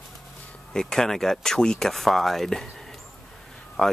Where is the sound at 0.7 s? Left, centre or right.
Centre.